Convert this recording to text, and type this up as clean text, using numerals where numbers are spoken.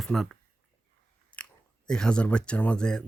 আপনার 1000 বাচ্চার মাঝে।